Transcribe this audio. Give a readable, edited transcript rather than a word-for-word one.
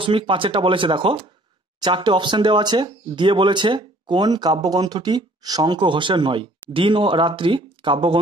5-এরটা বলেছে, দেখো চারটে অপশন দেওয়া আছে, দিয়ে বলেছে কোন কাব্যগ্রন্থটি শঙ্খ ঘোষের নয়। দিন ও রাত্রি কাব্যগ্রন্থ।